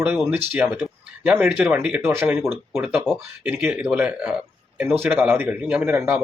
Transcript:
ഒന്നിച്ച് ചെയ്യാൻ പറ്റും. ഞാൻ മേടിച്ചൊരു വണ്ടി 8 വർഷം കഴിഞ്ഞ് കൊടുത്തപ്പോൾ എനിക്ക് ഇതുപോലെ NOCയുടെ കാലാവധി കഴിഞ്ഞു. ഞാൻ പിന്നെ രണ്ടാമത്